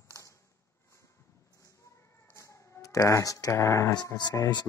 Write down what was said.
Sudah selesai.